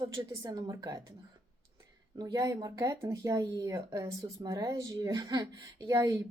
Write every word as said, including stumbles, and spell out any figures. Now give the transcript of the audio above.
Вчитися на маркетинг. Ну, я і маркетинг, я і е, соцмережі, я і.